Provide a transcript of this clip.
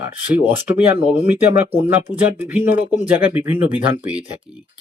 আর সেই অষ্টমী আর নবমীতে আমরা কন্যা পূজার বিভিন্ন রকম জায়গায় বিভিন্ন বিধান পেয়ে থাকি।